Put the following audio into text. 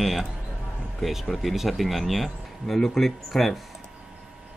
Ya. Oke, seperti ini settingannya. Lalu klik craft.